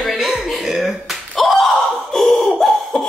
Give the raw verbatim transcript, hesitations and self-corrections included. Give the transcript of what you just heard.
Ready? Yeah. Oh!